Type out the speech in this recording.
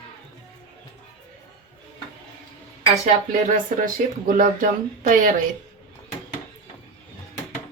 असे आपले रसरशीत गुलाबजाम तयार आहेत.